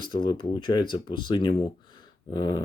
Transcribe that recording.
Виставили, виходить, по синьому.